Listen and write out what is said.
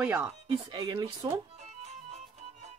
Ja, ist eigentlich so.